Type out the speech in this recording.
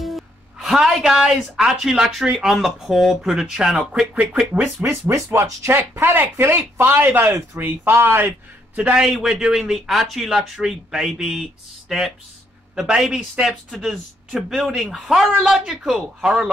Hi guys, Archie Luxury on the Paul Pluta channel. Quick, quick, quick, wristwatch check. Patek Philippe 5035. Today we're doing the Archie Luxury baby steps. The baby steps to building horological.